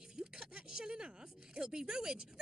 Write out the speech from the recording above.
If you cut that shell in half, it'll be ruined.